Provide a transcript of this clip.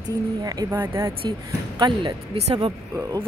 الدينية، عباداتي قلت بسبب.